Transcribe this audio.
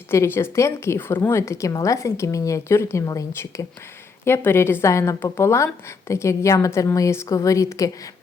4 частинки і формую такі малесенькі мініатюрні млинчики. Я перерізаю напополам, так як діаметр моєї сковорідки.